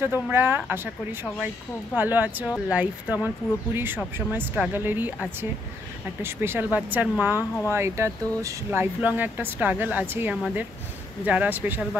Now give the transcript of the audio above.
তোমরা? আশা করি সবাই খুব ভালো আছো। লাইফ তো আমার পুরোপুরি সবসময় স্ট্রাগলেরই আছে। একটা স্পেশাল বাচ্চার মা হওয়া, এটা তো লাইফ লং একটা স্ট্রাগল আছেই আমাদের। যারা স্পেশাল।